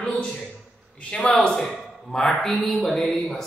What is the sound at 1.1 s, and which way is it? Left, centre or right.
Speech, left.